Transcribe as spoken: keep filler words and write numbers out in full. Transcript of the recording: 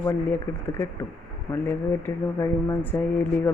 വള്ളിയൊക്കെ എടുത്ത് കെട്ടും. വള്ളിയൊക്കെ കെട്ടിയിട്ട് കഴിയുമ്പോൾ വെച്ചാൽ എലികൾ.